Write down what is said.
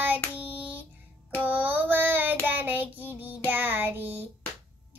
Govardhana Giridhari.